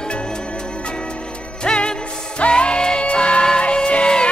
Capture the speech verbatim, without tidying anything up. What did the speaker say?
Then say.